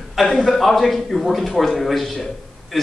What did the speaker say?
I think the object you're working towards in a relationship is